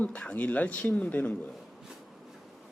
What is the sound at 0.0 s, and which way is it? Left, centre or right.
Speech, centre.